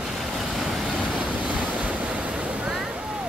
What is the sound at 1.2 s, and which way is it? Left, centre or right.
Waves, right.